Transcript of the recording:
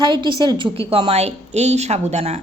আর্থ্রাইটিসের ঝুঁকি কমায় এই সাবুদানা।